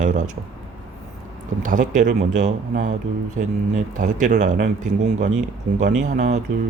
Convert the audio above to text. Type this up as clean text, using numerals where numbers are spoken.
나열하죠. 그럼 다섯 개를 먼저 하나, 둘, 셋, 넷, 다섯 개를 나열하면 빈 공간이 하나, 둘,